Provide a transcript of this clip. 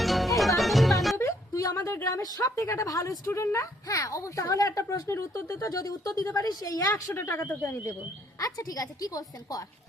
এই বান্ধবী বান্ধবী, তুই আমাদের গ্রামের সব থেকে একটা ভালো স্টুডেন্ট না? হ্যাঁ, অবশ্যই। তাহলে একটা প্রশ্নের উত্তর দে তো, যদি উত্তর দিতে পারিস এই 100টা টাকা তোকে আমি দেবো। আচ্ছা ঠিক আছে, কি কোশ্চেন কর।